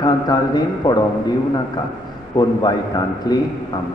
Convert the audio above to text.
ताळणेन पडोंक दिवं नाका, पूण वायटांतली आमकां.